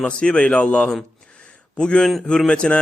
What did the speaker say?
Nasip eyle Allah'ım. Bugün hürmetine.